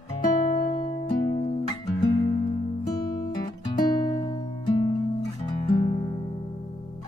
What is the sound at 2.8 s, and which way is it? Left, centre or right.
Guitar, centre.